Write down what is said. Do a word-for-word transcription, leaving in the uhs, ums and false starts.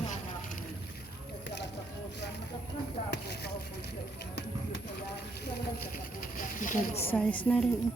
Good size na rin.